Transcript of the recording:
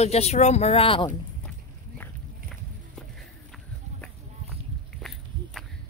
Just roam around.